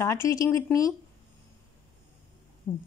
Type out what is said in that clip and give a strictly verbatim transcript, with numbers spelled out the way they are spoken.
Start reading with me.